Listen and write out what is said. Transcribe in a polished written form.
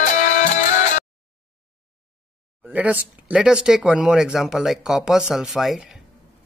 Let us take one more example like copper sulfide.